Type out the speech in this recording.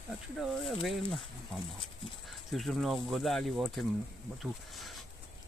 Znaczy, no, jŏ wiym, już mno gŏdali ô tym, bo tu